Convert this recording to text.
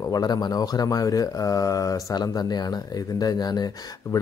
വളരെ മനോഹരമായ ഒരു സ്ഥലം തന്നെയാണ്. ഇതിന്റെ ഞാൻ ഇവിടെ.